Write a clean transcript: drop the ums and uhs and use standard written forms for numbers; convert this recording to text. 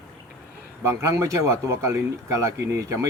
บางครั้งไม่ใช่ว่าตัวกาลกินีจะไม่